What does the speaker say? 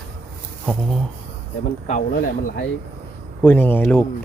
โอ้ แต่มันเก่าแล้วแหละมันหลาย อุ้ยนี่ไงลูก